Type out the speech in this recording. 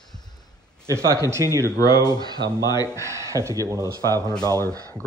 If I continue to grow, I might have to get one of those $500